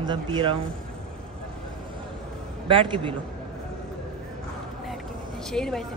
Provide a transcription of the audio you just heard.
P रहा हूँ, बैठ के पी लो। बैठ के शहीर भाई से।